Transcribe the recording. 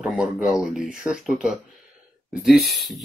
проморгал или еще что-то. Здесь